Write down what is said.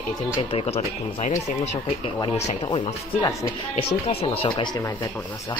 前編ということで、この在来線の紹介、終わりにしたいと思います。次はですね、新幹線の紹介してまいりたいと思いますが、